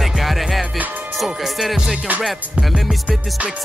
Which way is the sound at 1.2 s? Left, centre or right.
Centre.